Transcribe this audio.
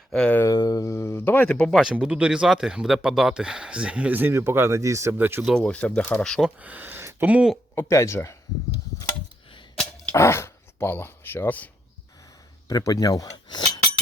Давайте побачимо, буду дорізати, буде падати. Знімлю поки, надіюсь, все буде чудово, все буде хорошо. Тому, опять же, ах, впала. Зараз. Приподняв.